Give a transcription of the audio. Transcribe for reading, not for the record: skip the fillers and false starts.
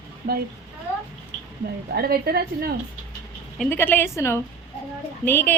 Bye bye. ఆడ పెట్టరా చిన్న, ఎందుకు అట్లా చేస్తున్నావు? నీకే.